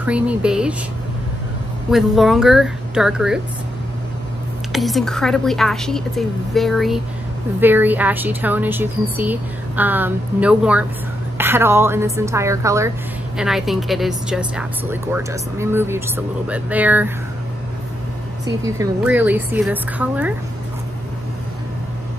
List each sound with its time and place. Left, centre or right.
0.0 s speech: centre
1.9 s speech: centre
4.7 s a woman's voice: centre
18.4 s speech: centre